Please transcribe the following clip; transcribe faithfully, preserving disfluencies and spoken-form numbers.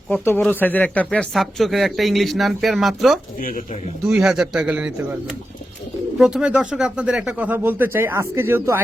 কত বড় সাইজের একটা পেয়ার, সাপ চোখের একটা ইংলিশ নান পেয়ার, মাত্র দুই হাজার টাকা। দুই হাজার টাকা হলে নিতে পারবেন। প্রথমে দর্শক আপনাদের একটা কথা বলতে চাই, আজকে যেহেতু।